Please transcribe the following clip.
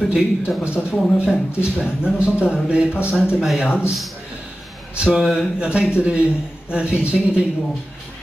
För dyrt, det kostar 250 spänn eller sånt där och det passar inte mig alls. Så jag tänkte det finns ingenting att.